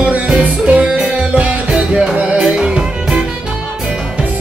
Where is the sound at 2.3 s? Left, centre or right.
Centre.